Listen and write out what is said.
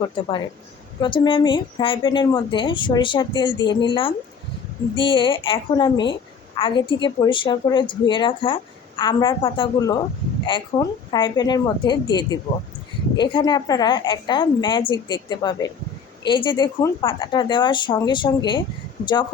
করতে পারেন। প্রথমে আমি ফ্রাই প্যানের মধ্যে সরিষার তেল দিয়ে নিলাম। দিয়ে এখন আমি আগে থেকে পরিষ্কার করে ধুয়ে রাখা আমড়ার পাতাগুলো এখন ফ্রাই প্যানের মধ্যে দিয়ে দিব। এখানে আপনারা একটা ম্যাজিক দেখতে পাবেন। এই যে দেখুন, পাতাটা দেওয়ার সঙ্গে সঙ্গে যখন